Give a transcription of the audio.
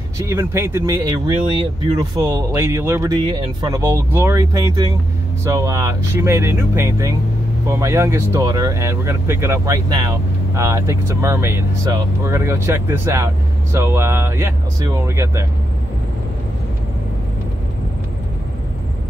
She even painted me a really beautiful Lady Liberty in front of Old Glory painting. So she made a new painting for my youngest daughter, and we're gonna pick it up right now. I think it's a mermaid, so we're gonna go check this out. So yeah, I'll see you when we get there.